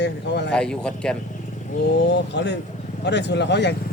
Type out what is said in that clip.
เขาอะไร ขายอยู่ขอนแก่น โอ้เขาเลยเขาได้ส่วนแล้วเขาอยาก